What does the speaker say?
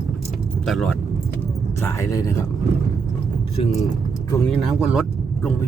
ตลอด สายเลยนะครับ ซึ่งช่วงนี้น้ำก็ลดลงไป